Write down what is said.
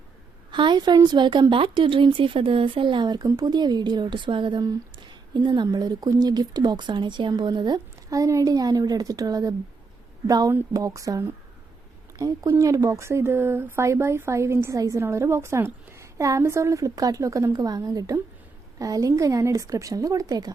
Hi friends, welcome back to Dreamsy Feathers. എല്ലാവർക്കും പുതിയ വീഡിയോയിലോട്ട് സ്വാഗതം. ഇന്ന് നമ്മളൊരു കുഞ്ഞ് ഗിഫ്റ്റ് ബോക്സാണ് ചെയ്യാൻ പോകുന്നത്. അതിനുവേണ്ടി ഞാനിവിടെ എടുത്തിട്ടുള്ളത് ബ്രൗൺ ബോക്സാണ്. കുഞ്ഞൊരു ബോക്സ്. ഇത് 5 by 5 inch സൈസിനുള്ളൊരു ബോക്സാണ്. ഇത് ആമസോണിലും ഫ്ലിപ്കാർട്ടിലൊക്കെ നമുക്ക് വാങ്ങാൻ കിട്ടും. ലിങ്ക് ഞാൻ ഡിസ്ക്രിപ്ഷനിൽ കൊടുത്തേക്കാം.